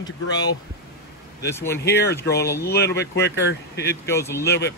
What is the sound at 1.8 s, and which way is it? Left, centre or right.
Speech, left.